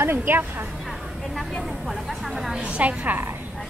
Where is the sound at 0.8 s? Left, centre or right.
Centre.